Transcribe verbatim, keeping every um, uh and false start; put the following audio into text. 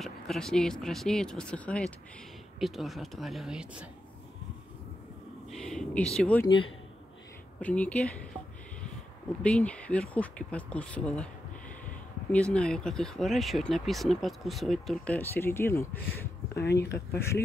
Краснеет, краснеет, высыхает и тоже отваливается. И сегодня в парнике у дынь верхушки подкусывала. Не знаю, как их выращивать. Написано подкусывать только середину, а они как пошли.